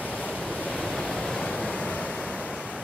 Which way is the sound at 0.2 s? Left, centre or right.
Right.